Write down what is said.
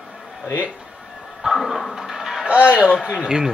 Allez. Ah, il en manque une. Une.